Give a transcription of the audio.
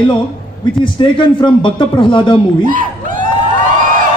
Dialogue which is taken from Bhakta Prahlada movie.